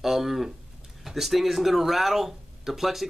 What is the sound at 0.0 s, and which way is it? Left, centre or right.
Speech, centre.